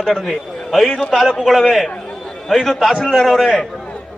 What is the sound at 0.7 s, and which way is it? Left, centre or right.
A man's voice, centre.